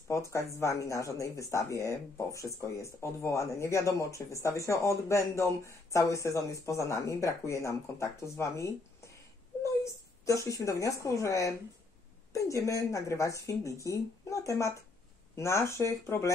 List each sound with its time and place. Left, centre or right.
0.1 s speech: left
10.2 s speech: left